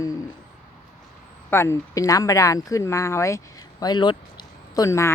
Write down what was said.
ปั่นเป็นน้ำบาดาลขึ้นมาไว้รด ต้นไม้